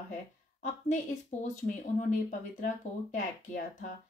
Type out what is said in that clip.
है। अपने इस पोस्ट में उन्होंने पवित्रा को टैग किया था।